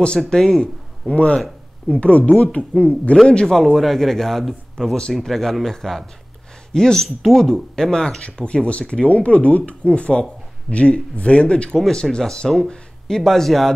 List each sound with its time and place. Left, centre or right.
0.3 s speech: centre
3.5 s speech: centre
8.2 s speech: left; by 13.7 s centre